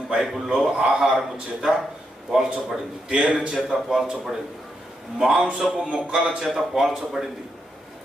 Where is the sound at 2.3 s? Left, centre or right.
Centre.